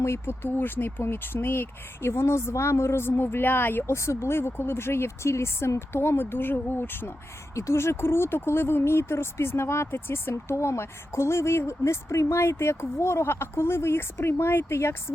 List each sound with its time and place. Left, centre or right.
0.0 s speech: left